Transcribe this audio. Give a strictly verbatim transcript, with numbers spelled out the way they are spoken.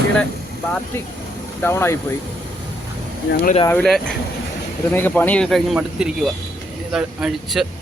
വണ്ടിയുടെ battery down ആയിപ്പോയി. ഞങ്ങൾ രാവിലെ ഇരുന്നേക്ക് പണിയൊക്കെ കഴിഞ്ഞ് മടുത്തിരിക്കുക. ഇത് അഴിച്ച്.